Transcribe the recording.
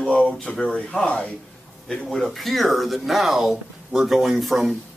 Low to very high, it would appear that now we're going from